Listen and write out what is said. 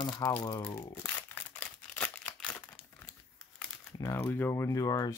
Holo. Now we go into our